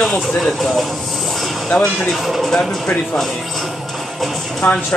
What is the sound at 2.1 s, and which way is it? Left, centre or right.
Speech, centre.